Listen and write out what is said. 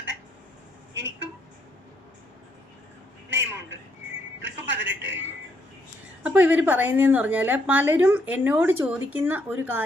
എനിക്കും നിയമമുണ്ട്. എനിക്കും 18 കഴിഞ്ഞു. അപ്പോൾ ഇവർ പറയുന്നതെന്ന് പറഞ്ഞാൽ പലരും എന്നോട് ചോദിക്കുന്ന ഒരു കാര്യം.